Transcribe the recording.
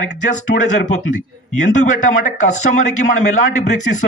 Just 2 days సరిపోతుంది. ఎందుకు పెట్టామంటే కస్టమర్ కి మనం ఎలాంటి బ్రిక్స్ ఇస్తున్నాం.